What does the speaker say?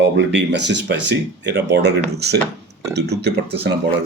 Already message পাইছি, এরা বর্ডারে ঢুকছে, কিন্তু ঢুকতে পারতেছে না বর্ডার।